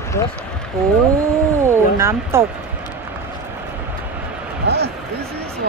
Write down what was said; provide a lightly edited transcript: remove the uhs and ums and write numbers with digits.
โอ้ น้ำตก This is.